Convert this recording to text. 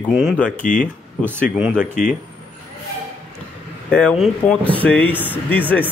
Segundo aqui, o segundo aqui é 1.6,